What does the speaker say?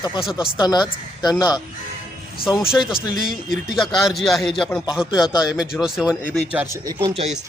तपासत असतानाच त्यांना संशयित असलेली इर्टिगा कार जी आहे, जी आपण पाहतोय आता MH 07 AB 439.